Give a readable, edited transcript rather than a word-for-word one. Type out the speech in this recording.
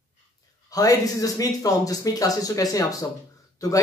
Hi, this is Jasmeet from Jasmeet classes. तो कैसे हैं आप सब? तो